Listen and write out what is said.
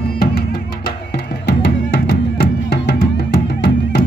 (no speech)